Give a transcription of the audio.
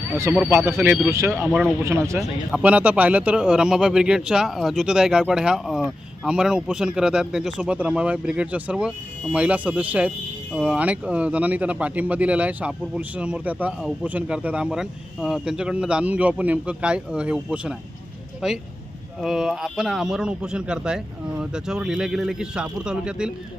समोर पाहत असेल हे दृश्य आमरण उपोषणाचं. आपण आता पाहिलं तर रमाबाई ब्रिगेडच्या ज्योतिताई गायकवाड ह्या आमरण उपोषण करत आहेत. त्यांच्यासोबत रमाबाई ब्रिगेडच्या सर्व महिला सदस्य आहेत. अनेक जणांनी त्यांना पाठिंबा दिलेला आहे. शहापूर पोलीस स्टेशनसमोर ते आता उपोषण करतात आमरण. त्यांच्याकडनं जाणून घेऊ आपण नेमकं काय हे उपोषण आहे. ताई, आपण आमरण उपोषण करताय, त्याच्यावर लिहिलं गेलेलं आहे की शहापूर तालुक्यातील